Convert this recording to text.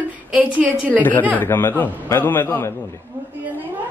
अच्छी अच्छी लगेगा। दिखा दिखा, मैं दूं।